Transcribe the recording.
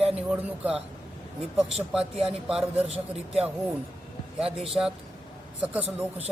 या निवडणुका निपक्षपाती आणि पारदर्शकरित्या होऊन या देशात सकस लोकशाही.